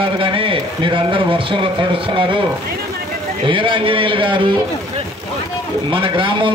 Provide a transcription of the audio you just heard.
కానీ మీరందరూ వర్షంలో తడుస్తున్నారు. వీరాంజనేయులు గారు మన గ్రామం.